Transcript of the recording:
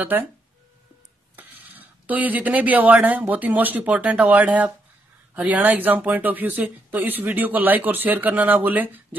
जाता है। तो ये जितने भी अवार्ड हैं बहुत ही most important award है आप Haryana exam point of view से। तो इस वीडियो को लाइक और शेयर करना ना भूलें।